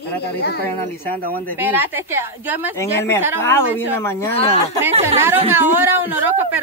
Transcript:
Espérate, ahorita estoy analizando a dónde vi. Espérate, es que yo me en el mercado vi en la mañana. Mencionaron ahora un oroco, pero